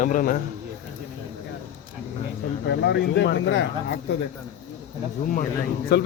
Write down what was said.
ಕ್ಯಾಮ್ರಾನ. ಸ್ವಲ್ಪ ಎಲ್ಲರೂ ಹಿಂದೆ ಬಂದ್ರೆ ಆಗ್ತದೆ. ಸ್ವಲ್ಪ.